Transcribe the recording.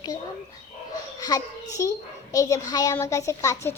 হাঁটছি। এই যে ভাই আমার কাছে কাছে।